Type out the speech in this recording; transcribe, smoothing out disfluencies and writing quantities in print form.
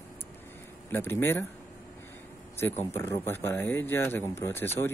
La primera, se compró ropas para ella, se compró accesorios.